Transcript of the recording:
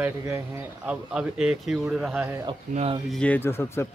बैठ गए हैं। अब एक ही उड़ रहा है अपना, ये जो सबसे।